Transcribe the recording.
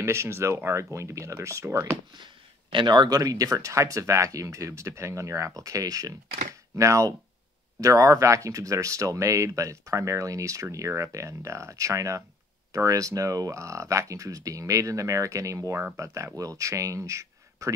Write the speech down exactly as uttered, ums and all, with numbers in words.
Emissions, though, are going to be another story. And there are going to be different types of vacuum tubes depending on your application. Now, there are vacuum tubes that are still made, but it's primarily in Eastern Europe and uh, China. There is no uh, vacuum tubes being made in America anymore, but that will change pretty